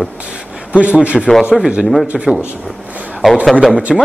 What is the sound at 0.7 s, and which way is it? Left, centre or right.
Speech, right.